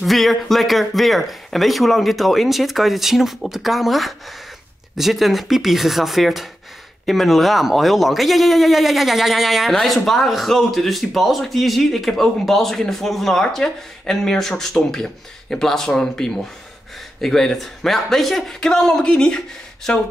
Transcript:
Weer lekker weer. En weet je hoe lang dit er al in zit? Kan je dit zien op de camera? Er zit een pipi gegraveerd in mijn raam al heel lang. Ja. En hij is op ware grootte. Dus die balzak die je ziet, ik heb ook een balzak in de vorm van een hartje. En meer een soort stompje. In plaats van een piemel. Ik weet het. Maar ja, weet je, ik heb wel een Lamborghini. Zo.